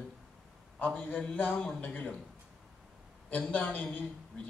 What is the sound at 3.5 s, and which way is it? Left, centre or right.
Speech, left.